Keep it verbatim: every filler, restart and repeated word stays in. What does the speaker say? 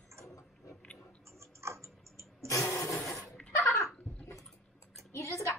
You just got